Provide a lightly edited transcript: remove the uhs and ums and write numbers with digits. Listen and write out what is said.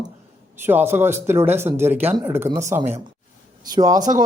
ശ്വാസകോശത്തിലൂടെ സഞ്ചരിക്കാൻ എടുക്കുന്ന സമയം.